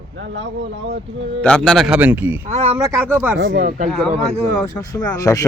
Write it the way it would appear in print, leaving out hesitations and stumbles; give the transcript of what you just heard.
তা আপনারা খাবেন কি? আর আমরা কালকেও পারছি। সবসময়। সবসময়।